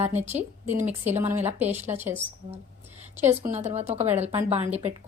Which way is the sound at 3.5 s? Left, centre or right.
Right.